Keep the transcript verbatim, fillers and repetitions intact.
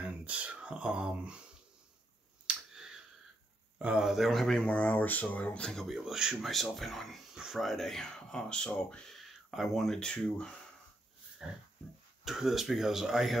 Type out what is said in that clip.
And um, uh, they don't have any more hours, so I don't think I'll be able to shoot myself in on Friday. Uh, so I wanted to do this because I have.